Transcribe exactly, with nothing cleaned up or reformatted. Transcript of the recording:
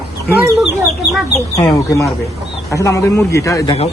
হুম। মুরগি ওকে মারবে। হ্যাঁ, ওকে মারবে। আসলে আমাদের মুরগিটা দেখাও।